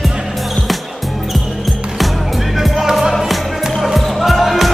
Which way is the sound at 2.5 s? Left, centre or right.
Centre.